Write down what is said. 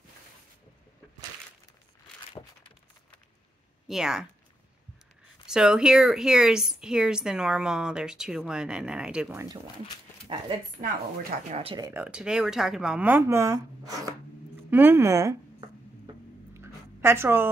Yeah. So here's the normal. There's 2 to 1, and then I did 1 to 1. That's not what we're talking about today, though. Today we're talking about Montblanc, Petrol.